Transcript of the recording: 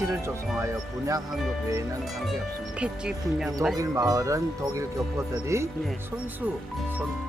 를 조성하여 분양한 것 외에는 한 게 없습니다. 택지 분양만. 독일 마을은 독일 교포들이 네. 손수 손.